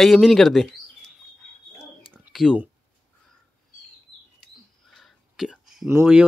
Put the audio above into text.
ये भी नहीं करते क्यों? ये।